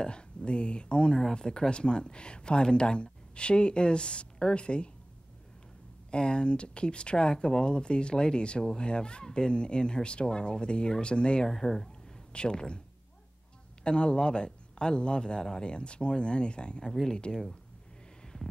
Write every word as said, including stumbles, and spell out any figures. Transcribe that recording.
The owner of the Crestmont Five and Dime, she is earthy and keeps track of all of these ladies who have been in her store over the years, and they are her children. And I love it. I love that audience more than anything. I really do.